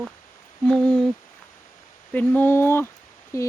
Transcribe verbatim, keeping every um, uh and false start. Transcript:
หมู่ เป็นหมู่ที่